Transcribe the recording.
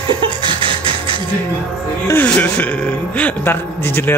Ntar di jendela.